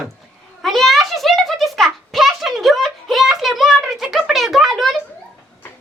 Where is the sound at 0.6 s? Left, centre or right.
Centre.